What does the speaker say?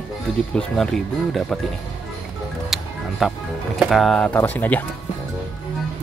79.000 dapat ini. Mantap. Kita taruh sini aja.